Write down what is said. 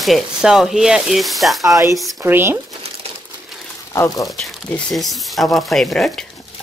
Okay, so here is the ice cream. Oh god, this is our favorite.